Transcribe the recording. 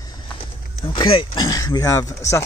Okay, we have